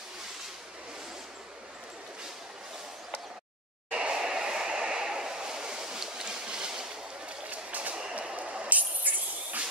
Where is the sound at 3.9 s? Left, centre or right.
Right.